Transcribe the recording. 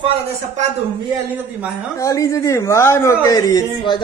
Fala dessa pra dormir é linda demais, não? É lindo demais, meu querido. Vai.